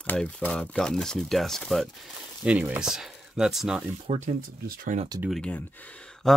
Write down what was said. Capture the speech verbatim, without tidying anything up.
I've uh, gotten this new desk, but anyways, that's not important. Just try not to do it again.